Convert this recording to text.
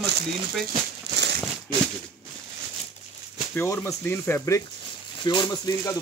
Muslin पे pure muslin fabric, pure muslin का।